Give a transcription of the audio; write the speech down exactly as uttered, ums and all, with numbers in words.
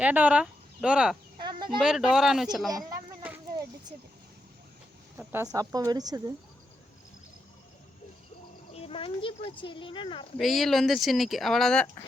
ஏ Dora, Dora, உன் பேர் டோரான்னு வச்சிடலாமா? எல்லாமே நம்ம வெடிச்சது. பட்டாசு அப்போ வெடிச்சது. இது மங்கி போச்சு இல்லைன்னா நிறைய. வெயில் வந்துருச்சு இன்னைக்கு, அவ்வளோதான்.